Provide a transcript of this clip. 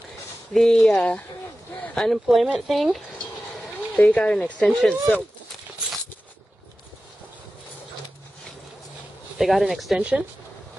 The unemployment thing, they got an extension, so they got an extension.